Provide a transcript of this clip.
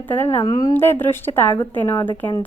ಅಂತಂದರೆ ನಮ್ಮದೇ ದೃಷ್ಟಿ ತಾಗುತ್ತೇನೋ ಅದಕ್ಕೆ.